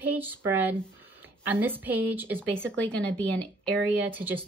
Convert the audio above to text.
Page spread on this page is basically going to be an area to just